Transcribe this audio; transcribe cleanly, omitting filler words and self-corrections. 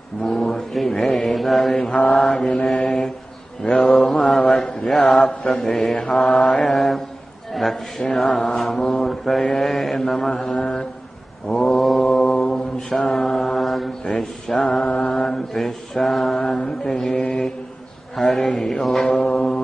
मूर्तिभेदविभागिने व्योमवद्व्याप्तदेहाय दक्षिणामूर्तये नमः। ॐ शान्तिः शान्तिः शान्तिः। हरिः ओम्।